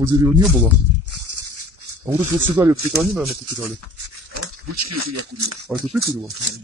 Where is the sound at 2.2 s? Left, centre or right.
Right.